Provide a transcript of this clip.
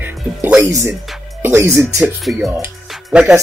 The blazing, blazing tips for y'all. Like I